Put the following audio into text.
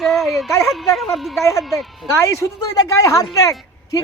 গায়ে হাত দেখ, আমার গায়ে হাত দেখ, গায়ে শুধু তুই দেখ, গায়ে হাত দেখ। ঠিক।